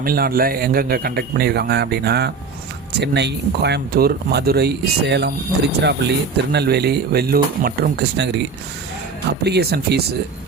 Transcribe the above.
தமிழ்நாட்டில் எங்கெங்கே கண்டக்ட் பண்ணியிருக்காங்க அப்படின்னா சென்னை, கோயம்புத்தூர், மதுரை, சேலம், திருச்சிராப்பள்ளி, திருநெல்வேலி, வெள்ளூர் மற்றும் கிருஷ்ணகிரி. Application fees.